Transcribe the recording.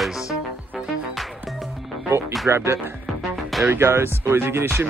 Oh, he grabbed it. There he goes. Oh, is he going to shimmy?